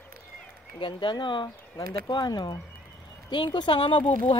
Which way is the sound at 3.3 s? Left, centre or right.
Left.